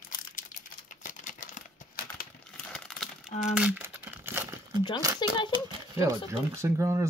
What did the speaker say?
Junk Sing, I think? Yeah, like Junk Synchron or